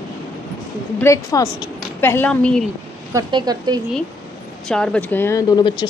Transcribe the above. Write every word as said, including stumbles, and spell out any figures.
Breakfast, पहला मील करते करते ही चार बज गए हैं। दोनों बच्चे।